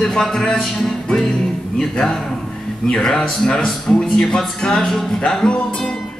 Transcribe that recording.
Потрачены были недаром, не раз на распутье подскажут дорогу.